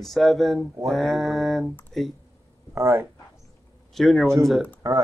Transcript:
7, and 8. All right. Junior wins it. All right.